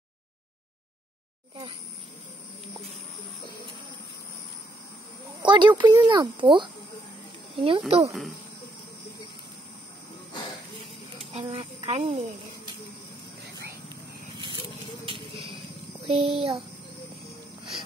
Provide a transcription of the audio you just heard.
Kok dia punya lampu? Ini tuh. Makan dia. Iya.